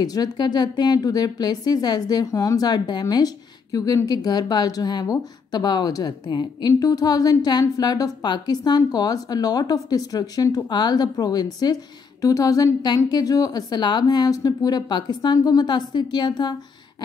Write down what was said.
हिजरत कर जाते हैं to their places as their homes are damaged, क्योंकि उनके घर बार जो हैं वो तबाह हो जाते हैं। In 2010 flood of Pakistan caused a lot of destruction to all the provinces. 2010 के जो सैलाब हैं उसने पूरे पाकिस्तान को मुतासिर किया था।